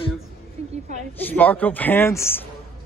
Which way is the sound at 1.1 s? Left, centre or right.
Centre.